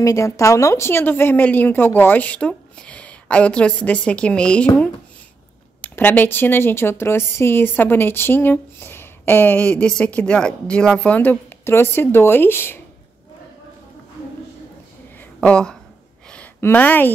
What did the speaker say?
Dental. Não tinha do vermelhinho que eu gosto. Aí eu trouxe desse aqui mesmo. Pra Betina, gente, eu trouxe sabonetinho. Desse aqui de lavanda, eu trouxe dois. Ó. Mas